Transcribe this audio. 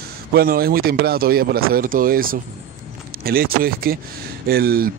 Bueno, es muy temprano todavía para saber todo eso. El hecho es que el